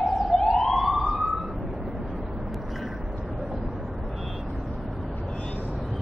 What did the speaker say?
(no speech)